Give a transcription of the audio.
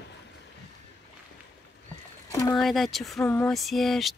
Măi, dar ce frumos ești!